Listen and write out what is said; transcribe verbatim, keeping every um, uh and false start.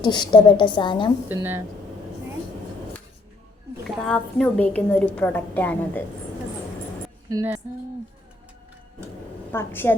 ഇഷ്ടപ്പെട്ട സാധനം പിന്നെ ക്രാഫ്റ്റിന് ഉപയോഗിക്കുന്ന ഒരു പ്രൊഡക്റ്റാണത്. പിന്നെ പക്ഷെ.